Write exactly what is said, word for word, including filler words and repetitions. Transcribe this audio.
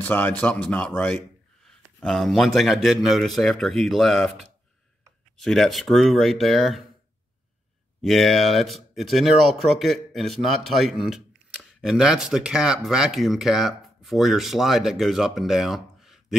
Inside, something's not right. Um, one thing I did notice after he left, see that screw right there? Yeah, that's it's in there all crooked and it's not tightened. And that's the cap, vacuum cap for your slide that goes up and down.